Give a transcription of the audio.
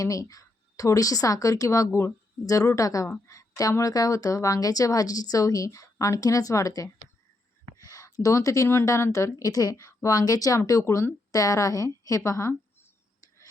नेहमी थोडीशी साखर किंवा गूळ जरूर टाकावा, त्यामुळे काय होतं, वांग्याच्या भाजीची चव ही आणखीनच वाढते. 2 ते 3 मिनिटांनंतर इथे वांग्याची आमटी उकळून तयार आहे, हे पहा.